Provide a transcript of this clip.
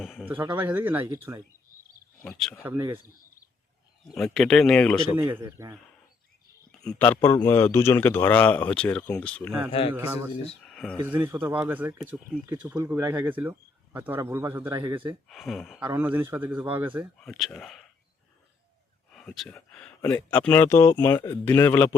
তো সকালবেলা এসে দেখি নাই, কিচ্ছু নাই। সব নিয়ে গেছে। মানে কেটে নিয়ে গেলো সব? কেটে নিয়ে গেছে আর কি, হ্যাঁ। তারপর দুজনকে ধরা হয়েছে এরকম কিছু না? হ্যাঁ, দুজন ধরা পড়ছে। কিছু জিনিসপত্র পাওয়া গেছে, কিছু কিছু ফুলকপি রাখা গেছিল, হয়তো ওরা ভুলবশত রেখে গেছে। আর অন্য জিনিসপত্র কিছু পাওয়া গেছে। আচ্ছা, মানে আপনারা তো দিনের বেলা।